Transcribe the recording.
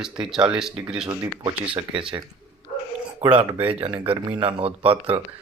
થી 40 ડિગ્રી સુધી પહોંચી શકે છે. ઉકળાટ, ભેજ અને ગરમીના નોંધપાત્ર.